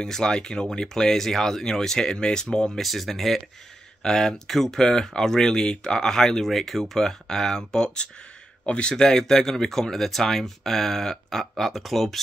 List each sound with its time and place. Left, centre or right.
0.0 s speech: centre
2.8 s speech: centre
6.4 s speech: centre; by 8.9 s left
8.9 s speech: centre